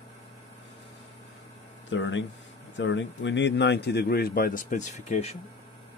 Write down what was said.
Turning, turning. We need 90 degrees by the specification.